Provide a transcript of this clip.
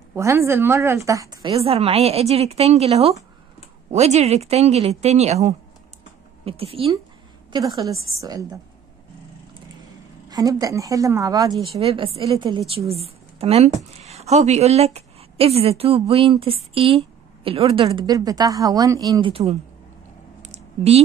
وهنزل مرة لتحت، فيظهر معايا ادي rectangle اهو وادي ال rectangle التاني اهو. متفقين كده؟ خلص السؤال ده. هنبدأ نحل مع بعض يا شباب أسئلة ال choose. تمام، هو بيقولك if the two points A ال ordered pair بتاعها 1 and 2، B.